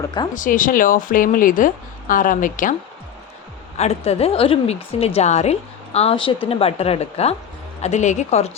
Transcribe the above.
കൊടുക്കാം. ശേഷം ലോ ഫ്ലെയിമിൽ ഇത് ആറാൻ വെക്കാം. അടുത്തത് ഒരു മിക്സിന്റെ ജാറിൽ ആവശ്യത്തിന് ബട്ടർ എടുക്കുക. അതിലേക്ക് കുറച്ച്